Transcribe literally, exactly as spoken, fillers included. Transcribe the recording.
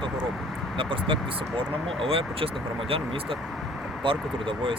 Року на проспекті Соборному, алея почесних громадян міста, парку Трудової.